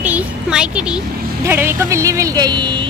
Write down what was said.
माई kitty, धड़वे को बिल्ली मिल गई।